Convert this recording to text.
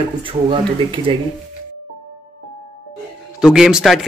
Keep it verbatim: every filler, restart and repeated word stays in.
कुछ होगा तो देखी जाएगी। तो गेम स्टार्ट।